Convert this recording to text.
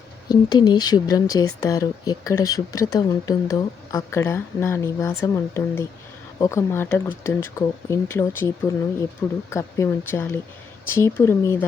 ఇంటిని శుభ్రం చేస్తారు. ఎక్కడ శుభ్రత ఉంటుందో అక్కడ నా నివాసం ఉంటుంది. ఒక మాట గుర్తుంచుకో, ఇంట్లో చీపురును ఎప్పుడు కప్పి ఉంచాలి. చీపురు మీద.